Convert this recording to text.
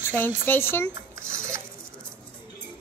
Train station.